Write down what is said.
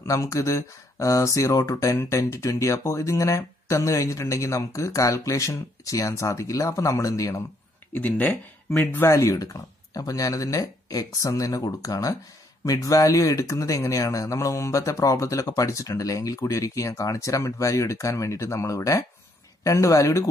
നമുക്കിത് 0 to 10, 10 to 20, അപ്പോൾ ഇതിങ്ങനെ തന്നു കഴിഞ്ഞിട്ടുണ്ടെങ്കിൽ നമുക്ക് കാൽക്കുലേഷൻ ചെയ്യാൻ സാധിക്കില്ല. അപ്പോൾ നമ്മൾ എന്ത് ചെയ്യണം? ഇതിന്റെ മിഡ് വാല്യൂ എടുക്കണം. അപ്പോൾ ഞാനിതിന്റെ എക്സ് എന്ന് തന്നെ കൊടുക്കുകയാണ്. മിഡ് വാല്യൂ എടുക്കുന്നത് എങ്ങനെയാണ്? നമ്മൾ മുമ്പത്തെ പ്രോബ്ലത്തിലൊക്കെ പഠിച്ചിട്ടുണ്ടല്ലേ? എങ്കിൽ കൂടി ഒരിക്കൽ ഞാൻ കാണിച്ചുതരാം. മിഡ് വാല്യൂ എടുക്കാൻ വേണ്ടിയിട്ട് നമ്മളിവിടെ രണ്ട് വാല്യൂ കൂടി.